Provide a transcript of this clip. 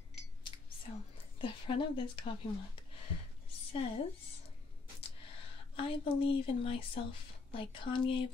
So, the front of this coffee mug says, I believe in myself like Kanye.